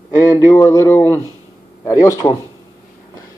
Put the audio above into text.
And do our little adios to them.